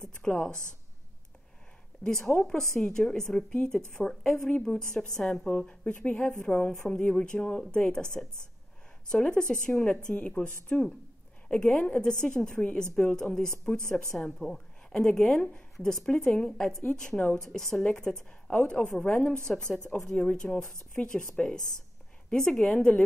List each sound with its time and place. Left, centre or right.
0.2 s a woman's voice: centre
2.0 s a woman's voice: centre
18.5 s a woman's voice: centre